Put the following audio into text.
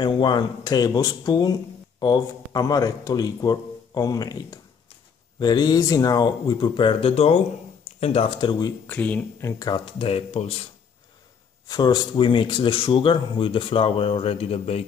And 1 tablespoon of amaretto liquor homemade. Very easy. Now we prepare the dough and after we clean and cut the apples. First we mix the sugar with the flour already the